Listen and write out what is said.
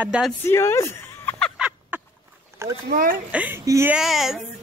That's yours. That's mine? Yes.